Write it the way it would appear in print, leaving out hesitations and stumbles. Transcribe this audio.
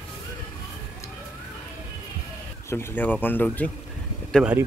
ସୁଲସୁଲିଆ ପବନ ଦେଉଛି, ଏତେ ଭାରି।